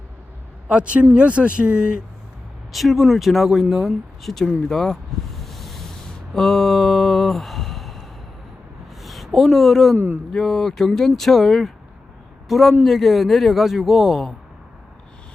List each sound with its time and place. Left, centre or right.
0.7 s speech: centre
2.7 s a sound: centre
10.3 s speech: centre